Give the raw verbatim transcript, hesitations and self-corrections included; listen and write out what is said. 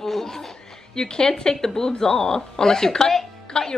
Boobs. You can't take the boobs off unless you cut, cut your